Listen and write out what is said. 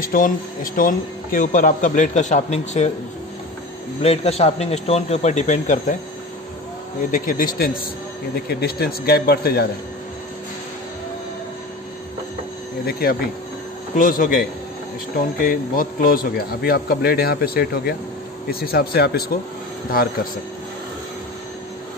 Stone के ऊपर आपका ब्लेड का शार्पनिंग स्टोन के ऊपर डिपेंड करता है। ये देखिए डिस्टेंस गैप बढ़ते जा रहा है। ये देखिए अभी क्लोज हो गए, स्टोन के बहुत क्लोज हो गया। अभी आपका ब्लेड यहाँ पे सेट हो गया। इस हिसाब से आप इसको धार कर सकते हैं।